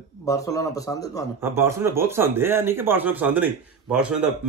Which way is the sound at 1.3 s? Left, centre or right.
Centre.